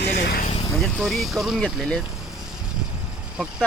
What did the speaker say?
म्हणजे चोरी करून घेतलेले आहेत. फक्त.